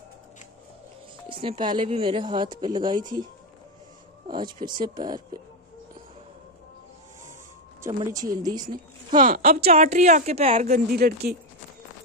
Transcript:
इसने पहले भी मेरे हाथ पे लगाई थी, आज फिर से पैर पे चमड़ी छील दी इसने। हाँ, अब चाट रही आके पैर, गंदी लड़की।